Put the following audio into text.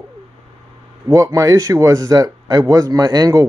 What my issue was is that my angle